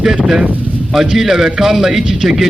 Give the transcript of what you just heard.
Şiddetle, acıyla ve kanla iç içe.